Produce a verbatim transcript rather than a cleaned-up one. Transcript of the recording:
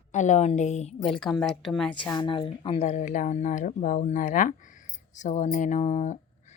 Hello అండి, welcome back to my channel. అందరూ ఎలా ఉన్నారు? బాగున్నారా? సో నేను.